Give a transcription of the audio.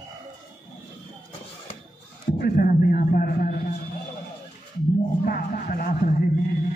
पूरी तरह से यहाँ पर मौका तलाश रहे हैं।